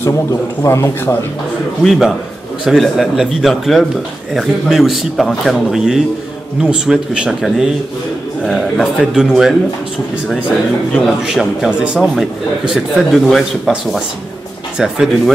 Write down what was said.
Justement de retrouver un ancrage. Oui, vous savez, la vie d'un club est rythmée aussi par un calendrier. Nous, on souhaite que chaque année, la fête de Noël, il se trouve que cette année, c'est Lyon-la Duchère le 15 décembre, mais que cette fête de Noël se passe au Racing. C'est la fête de Noël.